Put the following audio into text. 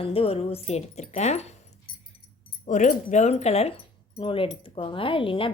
வந்து ஒரு ஊசி எடுத்திருக்கேன். ஒரு ப்ரௌன் கலர் நூல் எடுத்துக்கோங்க, இல்லைன்னா.